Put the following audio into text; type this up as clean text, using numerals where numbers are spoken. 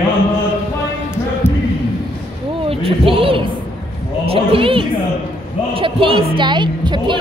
On the flying trapeze. Ooh, trapeze. Trapeze. Trapeze, right? Trapeze.